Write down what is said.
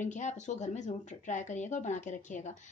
Drink है, आप इसको घर में ज़रूर ट्राई करिएगा और बना के रखिएगा।